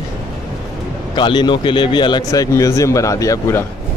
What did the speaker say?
कालीनों के लिए भी अलग सा एक म्यूज़ियम बना दिया पूरा।